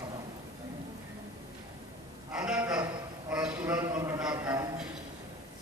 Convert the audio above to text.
Adakah peraturan membenarkan?